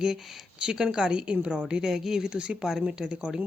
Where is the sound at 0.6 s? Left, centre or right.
Centre.